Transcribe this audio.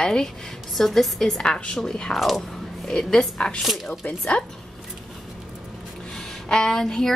So this is actually how this actually opens up. And here